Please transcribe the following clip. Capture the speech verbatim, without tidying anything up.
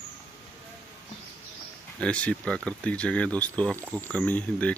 ऐसी प्राकृतिक जगह दोस्तों आपको कमी ही देख।